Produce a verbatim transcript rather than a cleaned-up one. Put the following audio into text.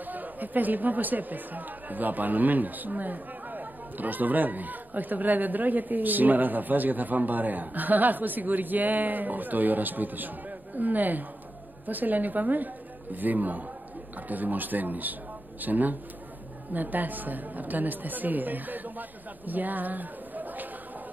Ε, πες λοιπόν πώς έπεσε. Εδώ απάνω μένεις; Ναι. Τρως το βράδυ; Όχι το βράδυ δεν τρώω γιατί... Σήμερα θα φας γιατί θα φάμε παρέα. Αχ, σιγουριές. Οχτώ η ώρα σπίτι σου. Ναι. Πώς σε λένε είπαμε; Δήμο, από το Δημοσθένης. Σένα; Νατάσα, από το Αναστασία. Γεια.